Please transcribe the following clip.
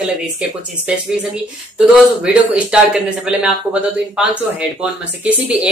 Colour, इसके कुछ specification की। तो दोस्तों वीडियो को स्टार्ट करने से पहले मैं आपको बता दूं, इन पांचों हेडफोन में से किसी भी एक